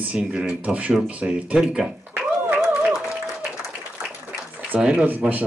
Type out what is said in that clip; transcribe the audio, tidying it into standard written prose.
Singer and tovshuur player Temka. За, энэ бол маш.